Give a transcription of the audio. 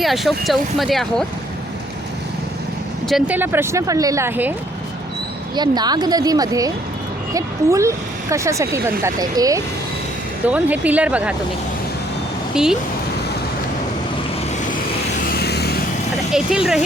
अशोक चौकमध्ये आहोत. जनतेला प्रश्न पडलेला आहे, या नाग नदीमध्ये हे पूल कशासाठी बनतात आहे? एक, दोन, हे पिलर बघा तुम्ही, तीन. आता येथील.